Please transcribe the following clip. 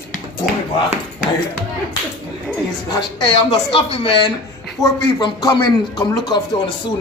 Going back. Splash. Hey, I'm just happy, man. Poor people, I'm coming, come look after on soon.